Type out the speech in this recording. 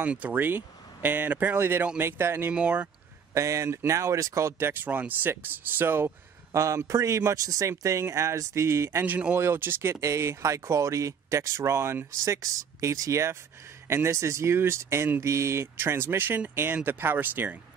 3, and apparently they don't make that anymore, and now it is called Dexron 6. So pretty much the same thing as the engine oil, just get a high quality Dexron 6 ATF, and this is used in the transmission and the power steering.